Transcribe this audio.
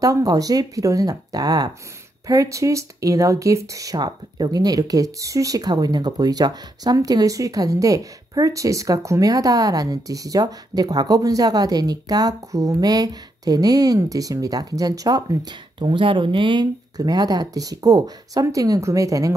어떤 것일 필요는 없다. Purchased in a gift shop. 여기는 이렇게 수식하고 있는 거 보이죠? Something을 수식하는데 purchase가 구매하다라는 뜻이죠. 근데 과거 분사가 되니까 구매되는 뜻입니다. 괜찮죠? 동사로는 구매하다 뜻이고 something은 구매되는.